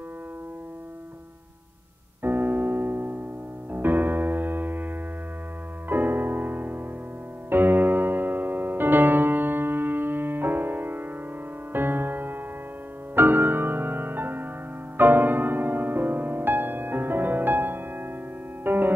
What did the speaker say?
(no speech)